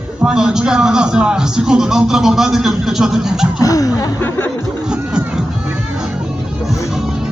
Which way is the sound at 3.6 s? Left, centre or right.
Left.